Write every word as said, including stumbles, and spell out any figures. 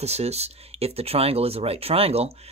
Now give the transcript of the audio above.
If the triangle is a right triangle.